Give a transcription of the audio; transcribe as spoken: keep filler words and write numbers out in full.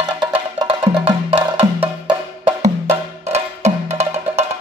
(no speech)